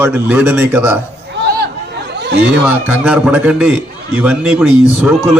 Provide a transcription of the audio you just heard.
వాడు లేడనే కదా. ఏం కంగారు పడకండి. ఇవన్నీ కూడా ఈ సోకులు.